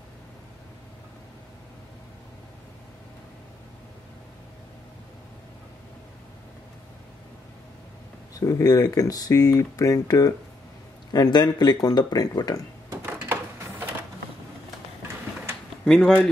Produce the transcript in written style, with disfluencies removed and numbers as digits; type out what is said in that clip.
So here I can see printer, and then click on the print button. Meanwhile,